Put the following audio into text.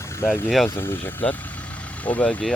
Belgeyi hazırlayacaklar. O belgeyi